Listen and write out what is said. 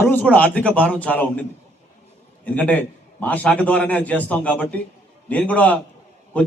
రోజు కూడా ఆర్థిక భారం చాలా ఉండింది. ఎందుకంటే మా శాఖ ద్వారానే అది చేస్తాం కాబట్టి నేను కూడా.